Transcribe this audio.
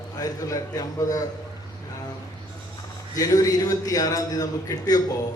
1950 ജനുവരി 26-ാം തീയതി നമുക്ക് കിട്ടിയപ്പോൾ.